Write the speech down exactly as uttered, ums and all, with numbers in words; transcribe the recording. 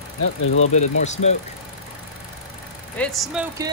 Nope, there's a little bit of more smoke. It's smoking.